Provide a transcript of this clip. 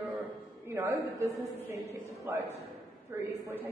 You know, the business is being kept afloat through exploitation.